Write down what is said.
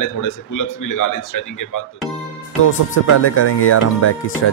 थोड़े से पुलअप्स भी लगा लें स्ट्रेचिंग के बाद। तो सबसे पहले करेंगे यार हम बैक की स्ट्रेचिंग।